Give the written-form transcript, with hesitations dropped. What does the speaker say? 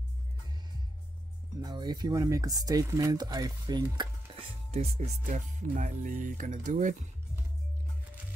Now if you want to make a statement, I think this is definitely gonna do it.